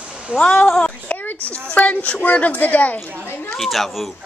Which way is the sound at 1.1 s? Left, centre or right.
Left.